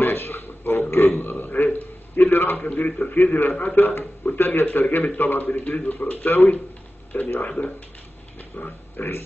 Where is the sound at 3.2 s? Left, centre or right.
Left.